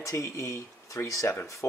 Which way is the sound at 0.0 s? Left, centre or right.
Left.